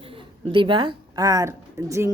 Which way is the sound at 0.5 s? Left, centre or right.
Right.